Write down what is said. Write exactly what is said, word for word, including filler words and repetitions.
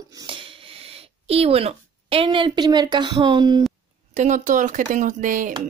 Y bueno, en el primer cajón tengo todos los que tengo de